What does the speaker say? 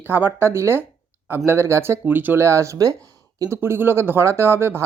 খাবারটা দিলে আপনাদের গাছে কুড়ি চলে আসবে, কিন্তু কুড়িগুলোকে ধরাতে হবে।